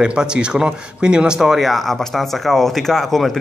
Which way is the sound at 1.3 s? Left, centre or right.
Centre.